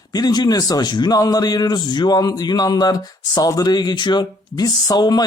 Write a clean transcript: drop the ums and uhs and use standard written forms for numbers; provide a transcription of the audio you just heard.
Birinci Yunan Savaşı Yunanları yeniyoruz. Yunanlar saldırıya geçiyor. Biz savunma